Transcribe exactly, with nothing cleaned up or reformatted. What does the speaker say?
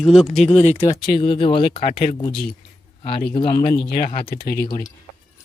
এগুলো যেগুলো দেখতে পাচ্ছ এগুলোকে বলে কাঠের গুজি, আর এগুলো আমরা নিজেরা হাতে তৈরি করি।